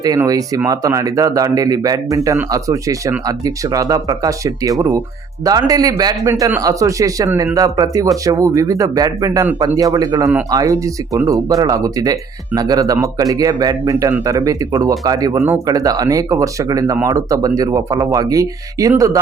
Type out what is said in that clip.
ವಹಿಸಿ ಮಾತನಾಡಿದ Dandeli badminton association ಅಧ್ಯಕ್ಷರಾದ ಪ್ರಕಾಶ್ ಶೆಟ್ಟಿಯವರು, ದಾಂಡೇಲಿ ಬ್ಯಾಡ್ಮಿಂಟನ್ ಅಸೋಸಿಯೇಷನ್ನಿಂದ ಪ್ರತಿ ವರ್ಷವೂ ವಿವಿಧ ಬ್ಯಾಡ್ಮಿಂಟನ್ ಪಂದ್ಯಾವಳಿಗಳನ್ನು ಆಯೋಜಿಸಿಕೊಂಡು ಬರಲಾಗುತ್ತಿದೆ. ನಗರದ ಮಕ್ಕಳಿಗೆ ಬ್ಯಾಡ್ಮಿಂಟನ್ ತರಬೇತಿ ಕೊಡುವ ಕಾರ್ಯವನ್ನು ಕಳೆದ ಅನೇಕ ವರ್ಷಗಳಿಂದ ಮಾಡುತ್ತಾ ಬಂದಿರುವ ಫಲವಾಗಿ ಇಂದು.